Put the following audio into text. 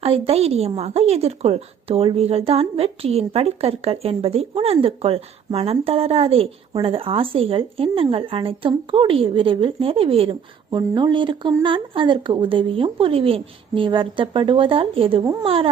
அதை தைரியமாக எதிர்கொள். தோல்விகள் தான் வெற்றியின் படிக்கற்கள் என்பதை உணர்ந்து கொள். மனம் தளராதே. உனது ஆசைகள், எண்ணங்கள் அனைத்தும் கூடிய விரைவில் நிறைவேறும். உன்னுள் இருக்கும் நான் அதற்கு உதவியும் புரிவேன். நீ வருத்தப்படுவதால் எதுவும் மாறாது.